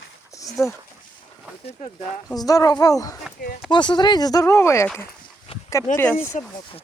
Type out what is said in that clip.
Вот это да. Здорово. О, смотрите, здорово яке. Но это не Капець. Собака.